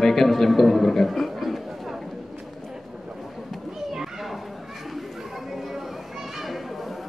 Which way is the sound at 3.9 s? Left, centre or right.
Centre.